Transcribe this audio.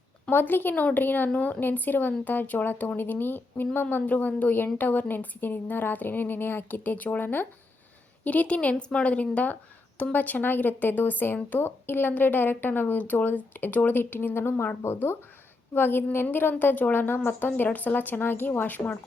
ಮೊದಲಿಗೆ ನೋಡಿರಿ, ನಾನು ನೆನೆಸಿರುವಂಥ ಜೋಳ ತೊಗೊಂಡಿದ್ದೀನಿ. ಮಿನಿಮಮ್ ಅಂದರೂ ಒಂದು 8 ಅವರ್ ನೆನೆಸಿದ್ದೀನಿ. ಇದನ್ನ ರಾತ್ರಿಯೇ ನೆನೆ ಹಾಕಿದ್ದೆ ಜೋಳನ. ಈ ರೀತಿ ನೆನೆಸಿ ಮಾಡೋದ್ರಿಂದ ತುಂಬ ಚೆನ್ನಾಗಿರುತ್ತೆ ದೋಸೆ ಅಂತೂ. ಇಲ್ಲಾಂದರೆ ಡೈರೆಕ್ಟಾಗಿ ನಾವು ಜೋಳದ ಹಿಟ್ಟಿನಿಂದನೂ ಮಾಡ್ಬೋದು. ಇವಾಗ ಇದು ನೆಂದಿರೋಂಥ ಜೋಳನ ಮತ್ತೊಂದು 2 ಸಲ ಚೆನ್ನಾಗಿ ವಾಶ್.